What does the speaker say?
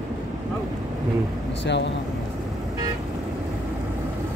М.